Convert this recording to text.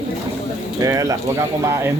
Eh, ala, huwag kang kumain.